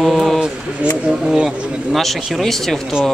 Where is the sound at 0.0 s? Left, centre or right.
Centre.